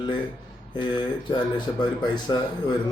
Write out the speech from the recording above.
അന്വേഷിച്ചപ്പോൾ അവർ പൈസ വരുന്ന.